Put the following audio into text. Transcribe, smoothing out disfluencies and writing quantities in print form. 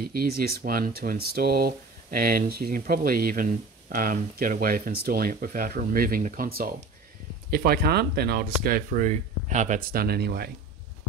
The easiest one to install, and you can probably even get away with installing it without removing the console. If I can't, then I'll just go through how that's done anyway.